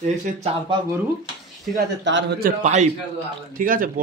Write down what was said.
এই সে চার পা গরু, ঠিক আছে, তার হচ্ছে পাইপ, ঠিক আছে।